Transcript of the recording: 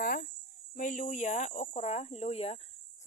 May luya, okra, luya.